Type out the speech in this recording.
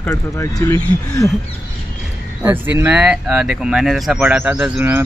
करता था एक्चुअली। 10 दिन में देखो मैंने जैसा पढ़ा था 10 दिन में।